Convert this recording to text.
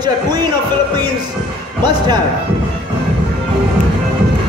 A queen of Philippines must have.